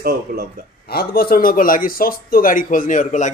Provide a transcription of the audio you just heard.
छ उपलब्ध। हात बचाउनको लागि सस्तो गाडी खोज्नेहरूको लागि।